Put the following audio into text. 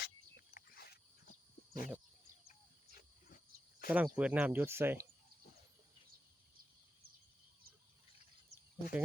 นี่ครับ กำลังเปิดน้ำหยดใส่ มันก็